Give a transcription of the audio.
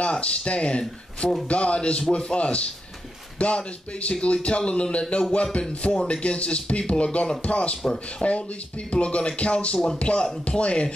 Not stand, for God is with us. God is basically telling them that no weapon formed against his people are going to prosper. All these people are going to counsel and plot and plan.